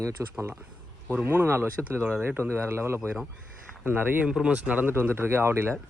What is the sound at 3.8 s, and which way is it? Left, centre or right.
Speech, right.